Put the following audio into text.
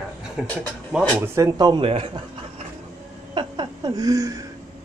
หม้อโอ๋เส้นต้มเลย